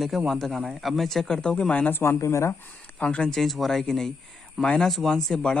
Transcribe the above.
लेकर 1 तक आना है। अब मैं चेक करता हूँ कि -1 पे मेरा फंक्शन चेंज हो रहा है कि नहीं। -1 से बड़ा।